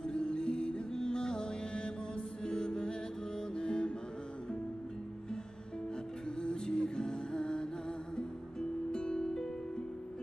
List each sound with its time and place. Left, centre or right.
0.0 s music: left
6.4 s music: left